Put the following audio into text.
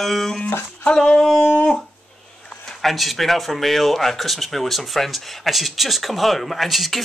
Home. Hello! And she's been out for a meal, a Christmas meal with some friends, and she's just come home and she's given